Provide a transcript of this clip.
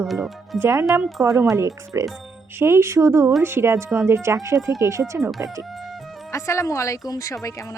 হলো, যার নাম করম আলী এক্সপ্রেস। সেই সুদূর সিরাজগঞ্জের চাকসা থেকে এসেছে নৌকাটি। আসসালামু আলাইকুম, সবাই কেমন